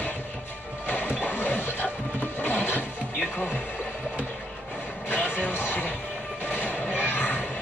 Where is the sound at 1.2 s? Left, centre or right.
Left.